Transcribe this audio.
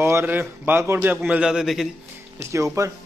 और बारकोड भी आपको मिल जाता है, देखिए जी इसके ऊपर।